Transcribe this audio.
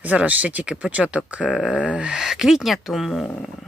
Зараз ще тільки початок квітня, тому.